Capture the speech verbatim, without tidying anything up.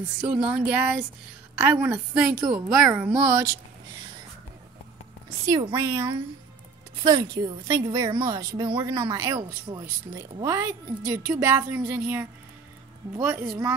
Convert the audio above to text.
So long, guys. I want to thank you very much. See you around. Thank you. Thank you very much. I've been working on my Elvis voice lately. What? There are two bathrooms in here. What is wrong?